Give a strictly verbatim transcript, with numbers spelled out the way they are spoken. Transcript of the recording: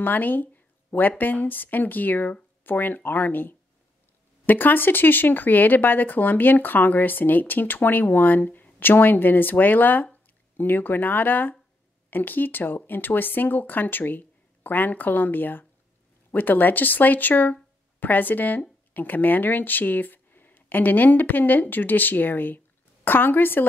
Money, weapons, and gear for an army. The Constitution created by the Colombian Congress in eighteen twenty-one joined Venezuela, New Granada, and Quito into a single country, Gran Colombia, with the legislature, president, and commander-in-chief, and an independent judiciary. Congress